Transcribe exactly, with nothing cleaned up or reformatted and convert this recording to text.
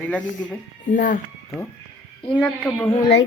લાગી ગઈ ભાઈ? ના. તો? એ નથી ખબર હું લાગી.